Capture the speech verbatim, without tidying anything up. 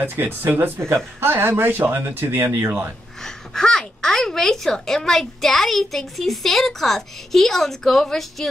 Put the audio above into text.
That's good. So let's pick up. Hi, I'm Rachel, and then to the end of your line. Hi, I'm Rachel, and my daddy thinks he's Santa Claus. He owns Grover's.